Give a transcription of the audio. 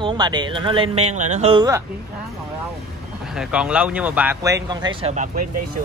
Uống bà để là nó lên men là nó hư á. 9 tháng còn lâu. Còn lâu nhưng mà bà quên, con thấy sợ bà quên đây.